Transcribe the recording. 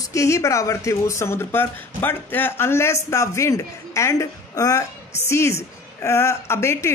उसके ही बराबर थे वो उस समुद्र पर। But unless the wind and seas abated.